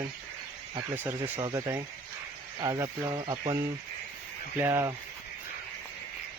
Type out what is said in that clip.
आपल्या सर्वांचे स्वागत आहे. आज आपण आपल्या.